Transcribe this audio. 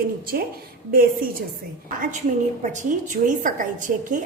નીચે બેસી જશે. 5 મિનિટ પછી જોઈ શકાય છે કે.